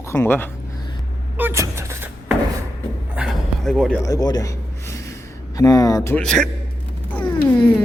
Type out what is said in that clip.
한 거야. 아이고 허리야, 아이고 허리야. 하나, 둘, 셋.